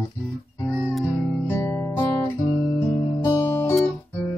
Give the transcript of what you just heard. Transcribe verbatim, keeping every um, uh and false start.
(no speech)